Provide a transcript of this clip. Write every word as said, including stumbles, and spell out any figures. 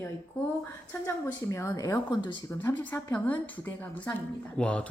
있고 천장 보시면 에어컨도 지금 삼십사 평은 두 대가 무상입니다. 와.